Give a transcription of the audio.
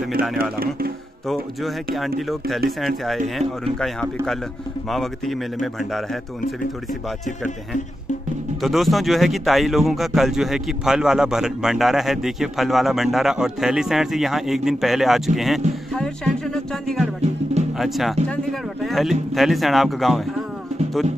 मिलाने वाला हूँ। तो जो है कि आंटी लोग थैलीसैंण से आए हैं और उनका यहाँ पे कल माँ भगवती के मेले में भंडारा है, तो उनसे भी थोड़ी सी बातचीत करते हैं। तो दोस्तों जो है कि ताई लोगों का कल जो है कि फल वाला भंडारा है। देखिए फल वाला भंडारा, और थैलीसैंण से यहाँ एक दिन पहले आ चुके हैं। चंडीगढ़। अच्छा, चंडीगढ़ थैलीसैंण आपका गांव है। तो।